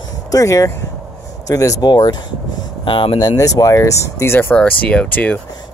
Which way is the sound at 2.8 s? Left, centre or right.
Left.